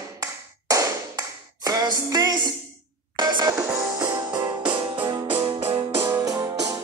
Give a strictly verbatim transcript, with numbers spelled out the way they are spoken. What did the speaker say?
First things.